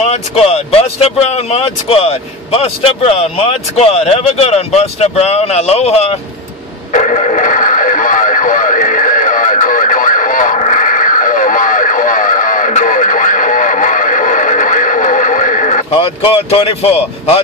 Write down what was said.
Mod Squad, Buster Brown Mod Squad, Buster Brown Mod Squad. Have a good one, Buster Brown. Aloha. Hey, Mod Squad, can you say Hardcore 24? Hello, Mod Squad, Hardcore 24, Mod Squad 24, what way? Hardcore 24.